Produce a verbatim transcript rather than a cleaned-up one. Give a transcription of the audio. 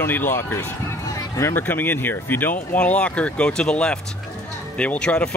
Don't need lockers. Remember coming in here. If you don't want a locker, go to the left. They will try to find.